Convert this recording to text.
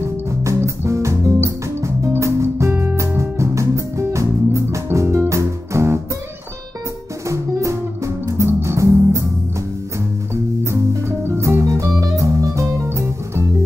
(no speech)